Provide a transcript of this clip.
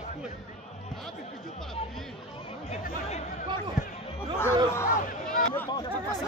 Abre, pediu pra abrir.